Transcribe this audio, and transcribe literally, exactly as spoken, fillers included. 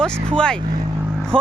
খুৱাই।